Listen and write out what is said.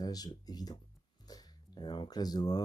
Évident. En classe 2A,